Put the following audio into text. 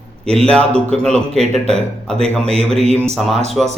എല്ലാ ദുഃഖങ്ങളും കേട്ടിട്ട് അദ്ദേഹം ഏവരെയും.